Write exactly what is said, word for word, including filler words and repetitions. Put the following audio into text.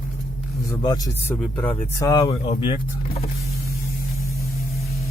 Zobaczyć sobie prawie cały obiekt.